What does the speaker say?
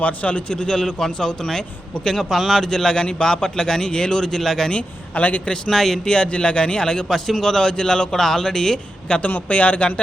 వర్షాలు చిరుజల్లులు కొనసాగుతున్నాయి. ముఖ్యంగా పల్నాడు జిల్లా కానీ, బాపట్ల కానీ, ఏలూరు జిల్లా కానీ, అలాగే కృష్ణా ఎన్టీఆర్ జిల్లా కానీ, అలాగే పశ్చిమ గోదావరి జిల్లాలో కూడా ఆల్రెడీ గత 36 గంటల.